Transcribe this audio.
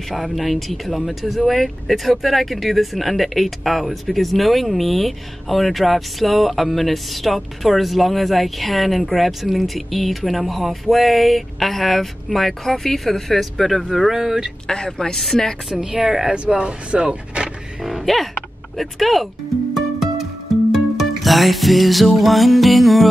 85, 90 kilometers away. Let's hope that I can do this in under 8 hours, because knowing me, I want to drive slow. I'm gonna stop for as long as I can and grab something to eat when I'm halfway. I have my coffee for the first bit of the road. I have my snacks in here as well. So yeah, let's go. Life is a winding road.